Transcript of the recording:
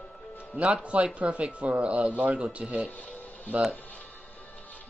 Not quite perfect for Largo to hit, but.